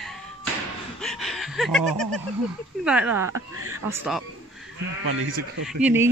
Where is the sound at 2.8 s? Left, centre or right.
Centre.